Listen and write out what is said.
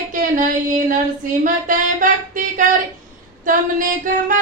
કે નહીં? નરસિંહ મહેતાએ ભક્તિ કરી, તમને ખબર.